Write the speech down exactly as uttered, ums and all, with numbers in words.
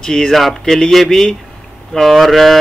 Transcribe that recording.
चीज़ आपके लिए भी। और।